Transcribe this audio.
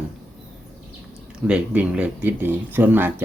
เลขวิ่งเลขติดนี่ส่วนมากจะ